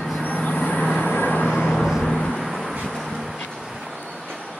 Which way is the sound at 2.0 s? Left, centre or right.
Centre.